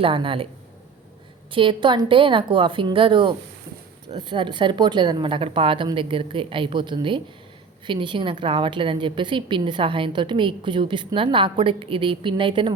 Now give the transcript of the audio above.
ఇలా అనాలి. చేత్తో అంటే నాకు ఆ ఫింగరు సరిపోవట్లేదు అనమాట, అక్కడ పాదం దగ్గరికి అయిపోతుంది, ఫినిషింగ్ నాకు రావట్లేదు అని చెప్పేసి ఈ పిన్ సహాయంతో మీకు చూపిస్తున్నాను. నాకు కూడా ఇది పిన్ అయితేనే.